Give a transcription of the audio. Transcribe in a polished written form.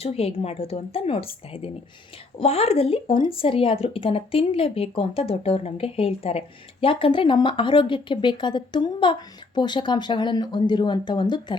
ಹೇಗೆ ಮಾಡೋದು ಅಂತ ನೋಡಿಸ್ತಾ ಇದ್ದೀನಿ. ವಾರದಲ್ಲಿ ಒಂದು ಸರಿಯಾದರೂ ಇದನ್ನು ತಿನ್ನಲೇಬೇಕು ಅಂತ ದೊಡ್ಡವರು ನಮಗೆ ಹೇಳ್ತಾರೆ. ಯಾಕಂದರೆ ನಮ್ಮ ಆರೋಗ್ಯಕ್ಕೆ ಬೇಕಾದ ತುಂಬ ಪೋಷಕಾಂಶಗಳನ್ನು ಹೊಂದಿರುವಂಥ ಒಂದು.